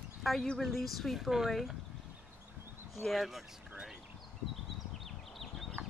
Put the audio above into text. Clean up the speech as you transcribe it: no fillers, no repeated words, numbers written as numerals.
Are you relieved, sweet boy? Yep. Oh, he looks great. He looks